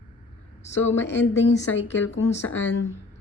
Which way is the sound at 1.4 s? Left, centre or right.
Left.